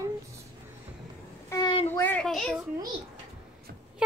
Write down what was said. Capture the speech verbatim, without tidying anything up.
And where is Meep?